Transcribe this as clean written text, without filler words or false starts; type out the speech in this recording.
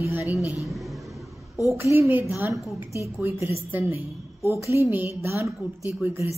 मनिहारी नहीं। ओखली में धान कूटती कोई गृहस्थन नहीं, ओखली में धान कूटती कोई गृहस्थन।